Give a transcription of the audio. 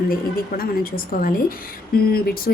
ఇది కూడా మనం చూసుకోవాలి. బిట్స్.